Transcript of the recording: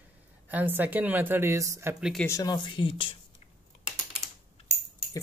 And second method is application of heat. If